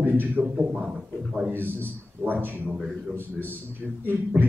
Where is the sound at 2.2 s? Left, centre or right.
Right.